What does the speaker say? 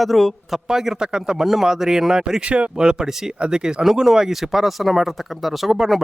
ಆದರೂ ತಪ್ಪಾಗಿರ್ತಕ್ಕಂಥ ಮಣ್ಣು ಮಾದರಿಯನ್ನ ಪರೀಕ್ಷೆ ಒಳಪಡಿಸಿ ಅದಕ್ಕೆ ಅನುಗುಣವಾಗಿ ಶಿಫಾರಸನ್ನ ಮಾಡಿರ್ತಕ್ಕಂಥ ರಸಗೊಬ್ಬರನ.